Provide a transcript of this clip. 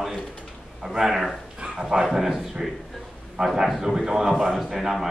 A renter at 5 Tennessee Street. My taxes will be going up, I understand that. My